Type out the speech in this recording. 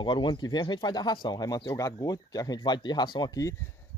Agora o ano que vem a gente vai dar ração, vai manter o gado gordo, porque a gente vai ter ração aqui.